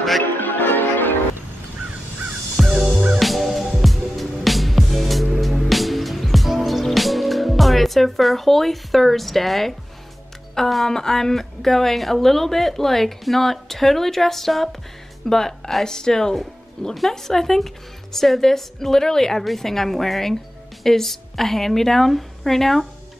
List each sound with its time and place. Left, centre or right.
0.2 s music: left
2.6 s music: centre
10.6 s speech: centre